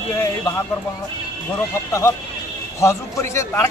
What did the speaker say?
এই ভাষা গৌৰৱ সপ্তাহত সহযোগ কৰিছে তাৰ।